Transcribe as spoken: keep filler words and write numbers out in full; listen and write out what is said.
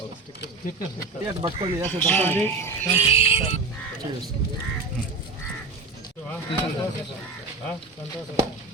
పట్టుకోండి.